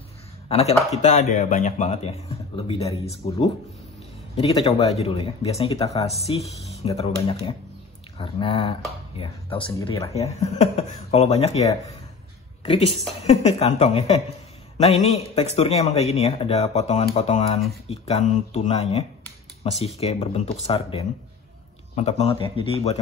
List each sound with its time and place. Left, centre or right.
0.5 s a man's voice: left